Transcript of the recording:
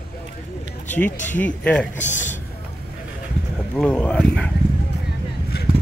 GTX, the blue one.